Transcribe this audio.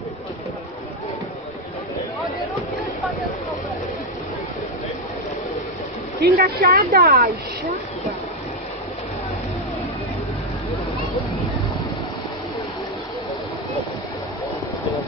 Kinga, siadaj, siadaj.